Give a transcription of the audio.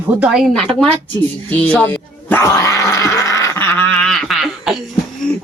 ভূত ধরে নাটক মারাচ্ছিস সব।